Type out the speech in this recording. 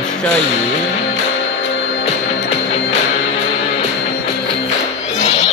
Show you.